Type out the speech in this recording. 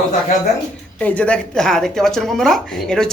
দেখা দেন। এই যে হ্যাঁ, দেখতে পাচ্ছেন বন্ধুরা, এটা হচ্ছে।